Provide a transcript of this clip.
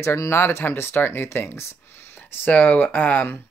Are not a time to start new things. So,